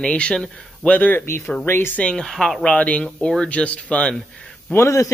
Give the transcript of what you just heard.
Whether it be for racing, hot rodding, or just fun. One of the